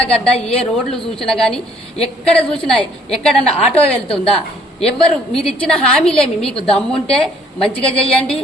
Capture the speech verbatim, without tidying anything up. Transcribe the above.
గడ్డ ఏ రోడ్లు చూసినా కానీ, ఎక్కడ చూసినా ఎక్కడన్నా ఆటో వెళ్తుందా? ఎవ్వరు మీరు ఇచ్చిన హామీలేమి? మీకు దమ్ముంటే మంచిగా చెయ్యండి.